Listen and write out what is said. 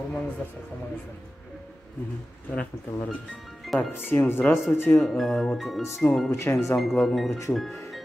Ауырмаңыздар, сырқамаңыздар. Рахмет, Алла разы болсын. Так, всем здравствуйте. Вот снова вручаем зам главному врачу.